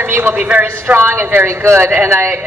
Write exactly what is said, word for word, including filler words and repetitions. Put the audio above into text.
Me will be very strong and very good, and I.